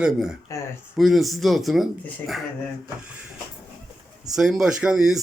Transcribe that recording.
Mi? Evet. Buyurun siz de oturun. Teşekkür ederim. Sayın Başkan iyi.